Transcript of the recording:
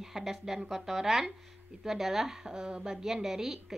Hadas dan kotoran itu adalah bagian dari